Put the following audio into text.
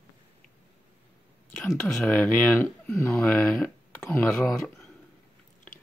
Canto se ve bien, no ve con error.